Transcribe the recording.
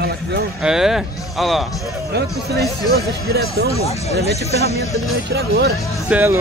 É, olha lá. Banco silencioso, deixa diretão, mano. Já mete a ferramenta ali no retiro agora. Cê é louco.